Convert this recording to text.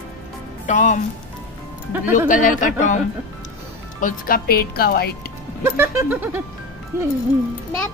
Tom, blue colour का Tom, उसका पेट का वाइट। मैं।